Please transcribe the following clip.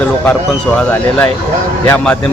लोकार्पण सोहळा झालेला आहे. या माध्यम.